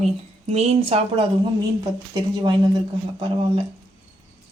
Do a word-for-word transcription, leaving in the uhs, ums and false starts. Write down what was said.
மீன் மீன் சாப்பிடாதவங்க மீன் பற்றி தெரிஞ்சு வாங்கிட்டு வந்திருக்காங்க, பரவாயில்ல.